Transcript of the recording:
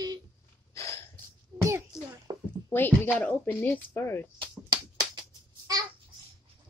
This one. Wait, we gotta open this first.